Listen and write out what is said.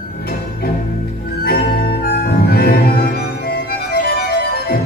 (no speech)